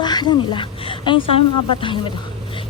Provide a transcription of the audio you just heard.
Ano nila? Ayun sa amin mga batang helmet.